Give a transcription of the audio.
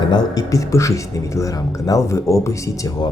Канал і підпишись на мій телеграм-канал в описі цього.